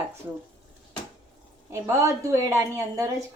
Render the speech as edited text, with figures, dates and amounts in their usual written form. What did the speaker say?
નાખશું. એ બધું એડાની અંદર જ.